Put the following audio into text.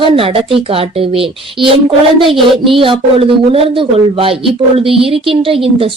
நடத்தி காட்டுவேன். என் குழந்தையே, நீ அப்பொழுது உணர்ந்து கொள்வாய். இப்பொழுது இருக்கின்ற இந்த